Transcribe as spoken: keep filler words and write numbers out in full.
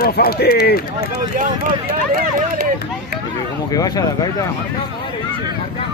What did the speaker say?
Fausti. Como que vaya la gaita.